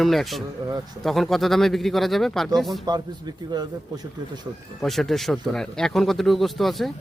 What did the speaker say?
100। 100। তখন কত দামে বিক্রি করা যাবে পার পিস? তখন পার পিস বিক্রি করা যাবে 65 হতে 70। 65-70। আর এখন কতটুকু গোস্ত আছে?